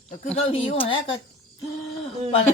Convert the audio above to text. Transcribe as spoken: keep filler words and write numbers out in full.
ก็คือเขาหิวแล้วก็ ปลา